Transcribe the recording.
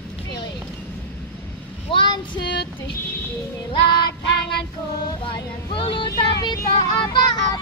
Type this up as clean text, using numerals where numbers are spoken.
Okay, wait. 1, 2, 3. Inilah tanganku, banyak bulu tapi tak apa-apa.